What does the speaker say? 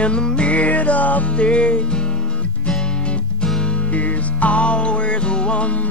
In the mid of day is always one.